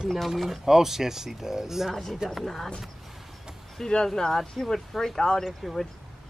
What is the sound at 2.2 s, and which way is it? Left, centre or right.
Speech, centre.